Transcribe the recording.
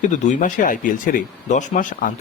কিন্তু 2 মাসে আইপিএল ছেড়ে 10 মাস।